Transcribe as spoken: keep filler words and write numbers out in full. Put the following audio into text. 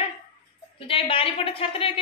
ତୁ ଯାଇ ବାରିପଟ ଛାତରେ।